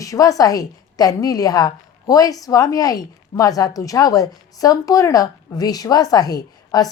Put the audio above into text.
विश्वास आहे त्यांनी लिहा, होय स्वामी आई, माझा तुझ्यावर संपूर्ण विश्वास आहे.